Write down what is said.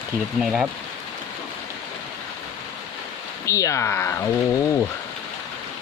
ทีเด็ดไหมแล้วครับ เอียโอ้